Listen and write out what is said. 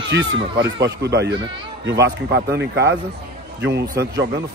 Para o Esporte Clube Bahia, né? De um Vasco empatando em casa, de um Santos jogando.